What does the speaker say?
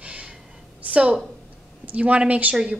So you want to make sure you